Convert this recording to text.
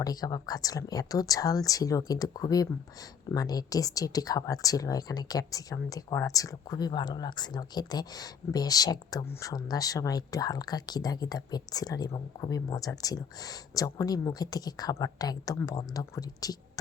কাবাব খাচ্ছিলাম, এত ঝাল ছিল কিন্তু খুবই মানে টেস্টি একটি খাবার ছিল। এখানে ক্যাপসিকাম দিয়ে করা ছিল, খুবই ভালো লাগছিল খেতে। বেশ একদম সন্ধ্যার সময় একটু হালকা খিদা খিদা পেট ছিল এবং খুবই মজার ছিল। যখনই মুখের থেকে খাবারটা একদম বন্ধ করি ঠিক।